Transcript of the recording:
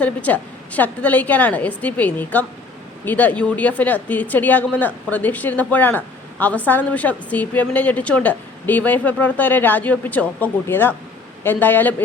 മത്സരിപ്പിച്ച് ശക്തി തെളിയിക്കാനാണ് SDPI നീക്കം. ഇത് UDFന് തിരിച്ചടിയാകുമെന്ന് പ്രതീക്ഷിച്ചിരുന്നപ്പോഴാണ് അവസാന നിമിഷം CPMനെ ഞെട്ടിച്ചുകൊണ്ട് DYFI പ്രവർത്തകരെ രാജിവെപ്പിച്ച് ഒപ്പം കൂട്ടിയത്. എന്തായാലും.